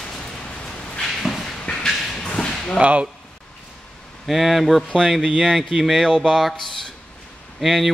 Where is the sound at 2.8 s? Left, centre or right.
Right.